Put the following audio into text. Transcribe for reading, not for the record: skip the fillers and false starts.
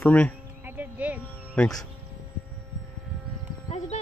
For me? I just did. Thanks.